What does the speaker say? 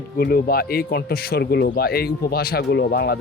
গুলো বা এই কণ্ঠস্বরগুলো বা এই উপভাষাগুলো বাংলাদেশ।